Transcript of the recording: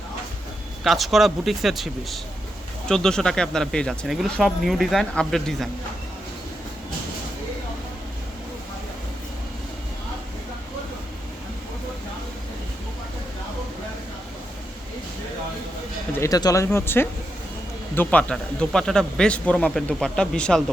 কাজ করা বুটিক্সের থ্রি পিস 1400 টাকায় আপনারা পেয়ে যাচ্ছেন। এগুলো সব new design, update design. এটা চলে আসবে হচ্ছে দোপাট্টাটা। দোপাট্টাটা বেশ বড় মাপের দোপাট্টা, বিশাল।